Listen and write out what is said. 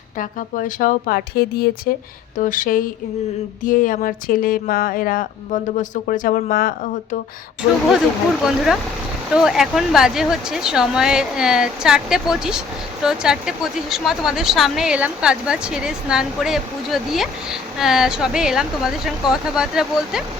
টাকা পয়সাও পাঠিয়ে দিয়েছে। তো সেই দিয়েই আমার ছেলে মা এরা বন্দোবস্ত করেছে। আমার মা হতো। শুভ দুপুর বন্ধুরা। তো এখন বাজে হচ্ছে সময় 4:25। তো 4:25-এর সময় তোমাদের সামনে এলাম, কাজ বাজ সেরে স্নান করে পুজো দিয়ে সবে এলাম তোমাদের সঙ্গে কথাবার্তা বলতে।